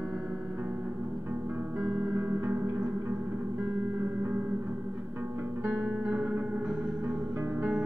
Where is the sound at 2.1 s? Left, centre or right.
Right.